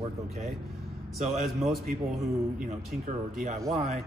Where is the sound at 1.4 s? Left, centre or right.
Centre.